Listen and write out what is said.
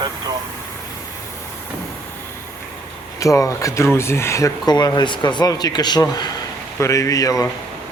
5 тонн. Так, друзі, як колега і сказав, тільки що перевіяло.